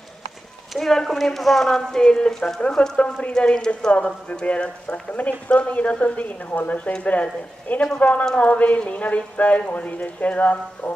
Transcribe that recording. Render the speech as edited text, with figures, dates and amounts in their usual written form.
Säg välkommen in på banan till startnummer 17 Frida Rindestad och vi ber att startnummer 19 Ida Sundin håller sig beredd. Inne på banan har vi Lina Wikberg, hon rider Kedans.